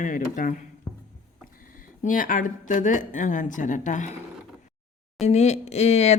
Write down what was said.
വരും കേട്ടോ. ഇനി അടുത്തത് ഞാൻ കാണിച്ചു തരാം കേട്ടോ. ഇനി.